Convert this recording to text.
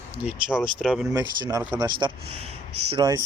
Çalıştırabilmek için arkadaşlar şurayı.